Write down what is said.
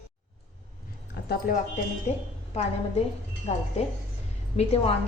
आता आपल्या वाकट्या मी ते पाण्यामध्ये घालते. मी ते वांगे.